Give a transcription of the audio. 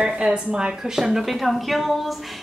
Is my cushion peduncules.